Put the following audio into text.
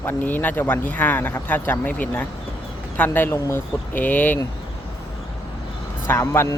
วันนี้น่าจะวันที่ 5 นะครับ ถ้าจำไม่ผิดนะ ท่านได้ลงมือขุดเอง 3 วัน